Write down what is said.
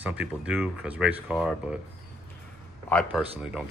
Some people do because race car, but I personally don't.